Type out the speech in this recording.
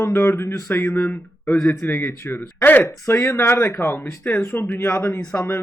14. sayının özetine geçiyoruz. Evet, sayı nerede kalmıştı? En son dünyadan insanların